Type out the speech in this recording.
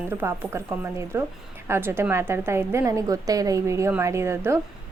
ಪಾಪು ಕರ್ಕೊಂಬಂದಿದ್ರು. ಅವ್ರ ಜೊತೆ ಮಾತಾಡ್ತಾ ಇದ್ದೆ. ನನಗೆ ಗೊತ್ತೇ ಇಲ್ಲ ಈ ವಿಡಿಯೋ ಮಾಡಿರೋದು.